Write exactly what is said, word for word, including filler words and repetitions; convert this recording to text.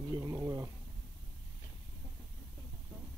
Двигун Олега.